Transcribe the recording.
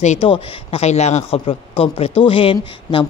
Na ito na kailangan kompletuhin ng